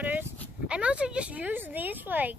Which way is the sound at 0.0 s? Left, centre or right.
Centre.